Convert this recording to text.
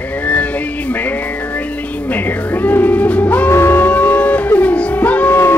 Merrily, merrily, merrily. Life is.